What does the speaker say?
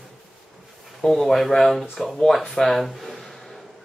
All the way around. It's got a white fan.